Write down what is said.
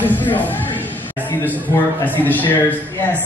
I see the support. I see the shares. Yes.